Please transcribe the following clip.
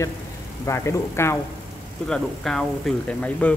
Và cái độ cao, tức là độ cao từ cái máy bơm.